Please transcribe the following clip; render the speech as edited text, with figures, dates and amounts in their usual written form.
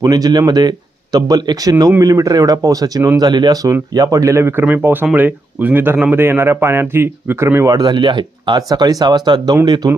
पुणे जिल्ह्यामध्ये तब्बल 109 मिलीमीटर एवढ्या पावसाची नोंद झालेली असून या पडलेल्या विक्रमी पावसामुळे उजनी धरणामध्ये येणाऱ्या पाण्यातही विक्रमी वाढ झालेली आहे. आज सकाळी 6 वाजता दौंड येथून.